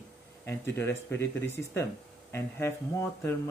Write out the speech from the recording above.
and to the respiratory system and have more thermal.